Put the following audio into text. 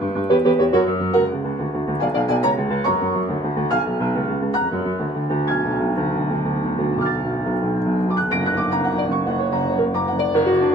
(no speech)